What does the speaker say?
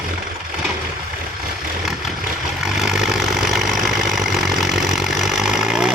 (no speech)